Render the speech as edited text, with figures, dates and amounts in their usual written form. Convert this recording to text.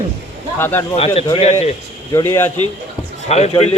7-8 বছর ধরে জড়িয়ে আছি। 3.5।